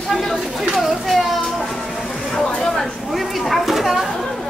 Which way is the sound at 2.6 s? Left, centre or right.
Centre.